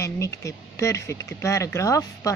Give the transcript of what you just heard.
نكتب perfect paragraph.